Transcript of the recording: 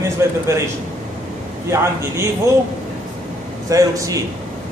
بالنسبة لل preparation، في عندي levothyroxine.